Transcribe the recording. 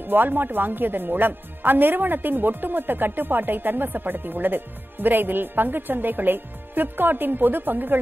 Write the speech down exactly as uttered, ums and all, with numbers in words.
Walmart வாங்கியதன் மூலம் அந்நிறுவனத்தின் ஒட்டுமொத்த கட்டுப்பாட்டை தன்வசப்படுத்தியுள்ளது. விரைவில் பங்குச் சந்தைகளில் பிளிப்கார்ட்டின் பொது பங்குகளை.